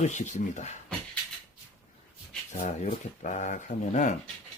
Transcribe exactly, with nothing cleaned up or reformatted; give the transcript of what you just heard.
쉽습니다. 자, 이렇게 딱 하면은.